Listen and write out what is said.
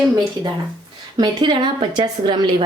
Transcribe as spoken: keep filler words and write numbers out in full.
મેથી દાણા. મેથી દાણા પચાસ ગ્રામ લેવા.